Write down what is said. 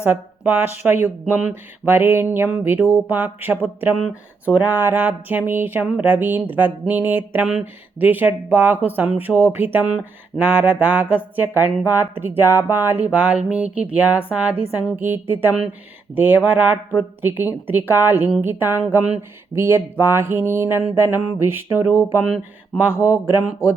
सत्पार्श्वयुग्मं वरेण्यं विरूपाक्षपुत्रं सुराराध्यमीशं रवीन्द्रवग्निनेत्रं द्विषड्बाहुसंशोभितं नारदागस्त्य कण्वात्रिजाबालिवाल्मीकिव्यासादिसङ्कीर्तितं देवराट्पृत्रिकालिङ्गिताङ्गं वियद्वाहिनीनन्दनं विष्णुरूपं महोग्रम्।